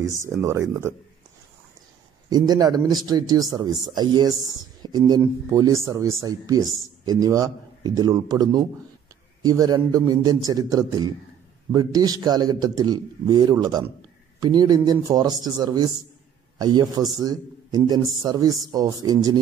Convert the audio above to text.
എന്ന് പറയുന്നത്. Indian Administrative Service IAS, Indian Police Service IPS എന്നിവ ഇതിൽ ഉൾപ്പെടുന്നു. ഇവ രണ്ടും ഇന്ത്യൻ ചരിത്രത്തിൽ ബ്രിട്ടീഷ് കാലഘട്ടത്തിൽ വേരുള്ളതാണ്. പിന്നീട് Indian Forest Service IFS, Indian Service of Engineering.